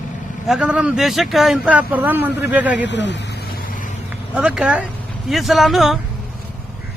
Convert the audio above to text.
ಯಾಕಂದ್ರೆ ನಮ್ಮ ದೇಶಕ್ಕೆ ಇಂಥ ಪ್ರಧಾನ ಮಂತ್ರಿ ಬೇಕಾಗಿತ್ತು ಒಂದು. ಅದಕ್ಕೆ ಈ ಸಲಾನು.